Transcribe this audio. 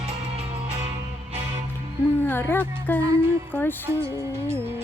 เมื่อรักกันก็เชื่อ